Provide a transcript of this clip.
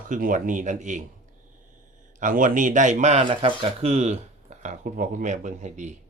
คืองวดนี้นั่นเอง งวดนี้ได้มานะครับก็คือ คุณพ่อคุณแม่เบิ่งให้ดี